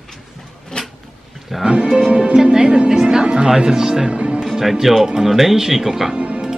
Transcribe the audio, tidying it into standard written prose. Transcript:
じゃあ。ちゃんと挨拶した？あ、挨拶したよ。じゃあ一応、練習行こうか。